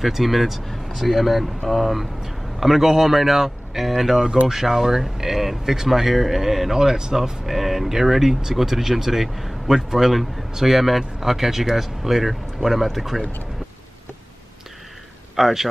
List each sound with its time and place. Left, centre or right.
0.0 s speech: centre
7.0 s speech: centre
7.4 s speech: centre
15.3 s speech: centre